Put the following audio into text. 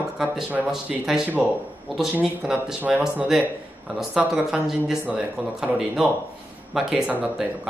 かかってしまいますし、体脂肪を落としにくくなってしまいますので、スタートが肝心ですので、このカロリーの、計算だったりとか。